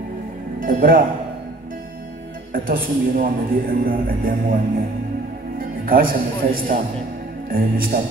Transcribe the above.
Ɛberɛ a ɛtɔ so mmienu a mede awura ɛdan mu anyɛ, mekae sɛ me first time ɛyɛ Mr.